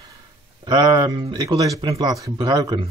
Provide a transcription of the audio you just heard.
Ik wil deze printplaat gebruiken.